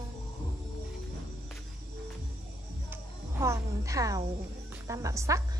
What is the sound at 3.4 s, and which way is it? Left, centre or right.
A woman's voice, centre.